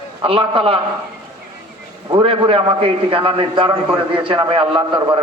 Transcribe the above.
আল্লাহ তাআলা ঘুরে ঘুরে আমাকে এই ঠিকানা নির্ধারণ করে দিয়েছেন। আমি আল্লাহর দরবারে।